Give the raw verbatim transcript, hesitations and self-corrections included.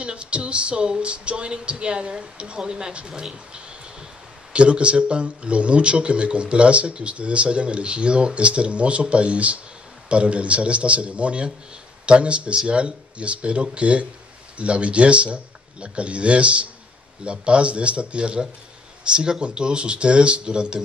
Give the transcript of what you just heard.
Of two souls joining together in holy matrimony. Quiero que sepan lo mucho que me complace que ustedes hayan elegido este hermoso país para realizar esta ceremonia tan especial y espero que la belleza, la calidez, la paz de esta tierra siga con todos ustedes durante